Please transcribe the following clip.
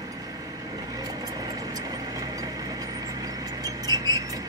(no speech)